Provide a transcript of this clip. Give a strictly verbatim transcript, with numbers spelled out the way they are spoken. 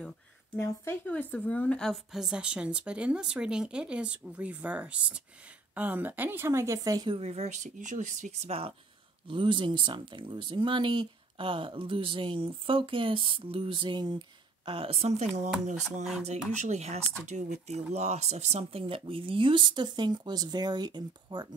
Now, Fehu is the rune of possessions, but in this reading, it is reversed. Um, anytime I get Fehu reversed, it usually speaks about losing something, losing money, uh, losing focus, losing uh, something along those lines. It usually has to do with the loss of something that we used to think was very important.